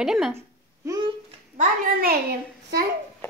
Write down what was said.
Öyle mi? Hı, ben Ömer'im. Sen?